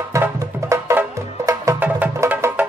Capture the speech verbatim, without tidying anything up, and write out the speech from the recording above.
(no speech)